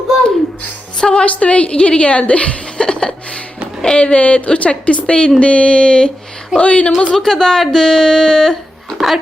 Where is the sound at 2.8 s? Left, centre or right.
Left.